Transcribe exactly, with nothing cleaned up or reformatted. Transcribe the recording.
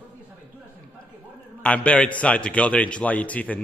I'm very excited to go there in July eighteenth and